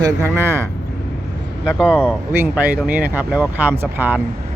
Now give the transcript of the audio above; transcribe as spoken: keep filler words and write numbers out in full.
ทิร์นข้างหน้า แล้วก็วิ่งไปตรงนี้นะครับ แล้วก็ข้ามสะพาน